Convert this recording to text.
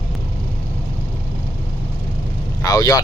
เอายอด